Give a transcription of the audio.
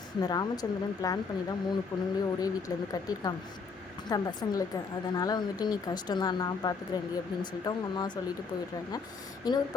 இந்த ராமச்சந்திரன் பிளான் பண்ணி தான் 3 பொண்ணுங்களையும் ஒரே வீட்டிலேருந்து கட்டியிருக்காங்க தன் பசங்களுக்கு. அதனால் வந்துட்டு நீ கஷ்டம் தான், நான் பார்த்துக்கிறேன்டி அப்படின்னு சொல்லிட்டு அவங்க அம்மா சொல்லிட்டு போயிடுறாங்க. இன்னொரு.